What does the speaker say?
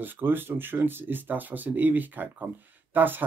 Das Größte und Schönste ist das, was in Ewigkeit kommt. Das